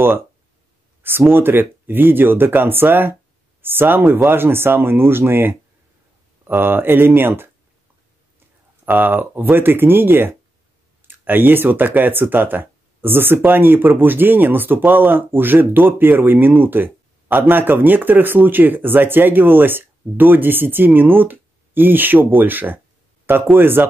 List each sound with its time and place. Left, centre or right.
1.3 s speech: right
8.8 s speech: right